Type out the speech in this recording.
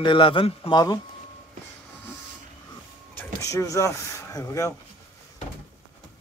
11 model. Take the shoes off. Here we go.